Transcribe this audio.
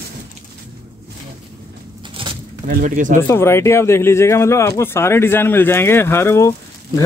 Velvet के दोस्तों variety आप देख लीजिएगा, मतलब आपको सारे डिजाइन मिल जाएंगे, हर वो।